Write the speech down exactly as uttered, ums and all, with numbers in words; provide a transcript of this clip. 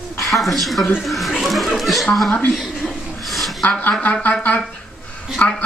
It's, it's not happy. And, and, and, and, and, and,